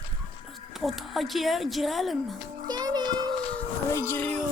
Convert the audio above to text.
Potaki'ye girelim mi? Gelin. Hadi giriyoruz.